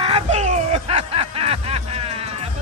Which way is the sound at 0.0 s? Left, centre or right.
Centre.